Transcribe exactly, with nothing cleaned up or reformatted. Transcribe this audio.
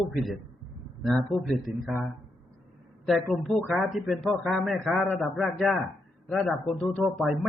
ผลิต นะผู้ผลิตสินค้า แต่กลุ่มผู้ค้าที่เป็นพ่อค้าแม่ค้าระดับรากหญ้าระดับคนทั่วๆไปไม่